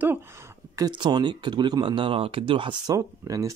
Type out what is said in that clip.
كتصوني كتقول لكم ان راه كدير واحد الصوت، يعني.